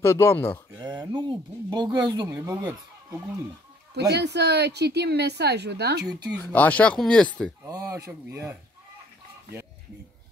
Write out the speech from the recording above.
Pe doamna. Nu, băgați, domnule, băgați. Putem să citim mesajul, da? Citiți. Așa cum este. Așa cum e.